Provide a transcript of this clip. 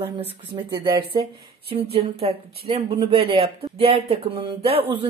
Allah nasıl kısmet ederse. Şimdi canım takipçilerim, bunu böyle yaptım. Diğer takımını da uzun.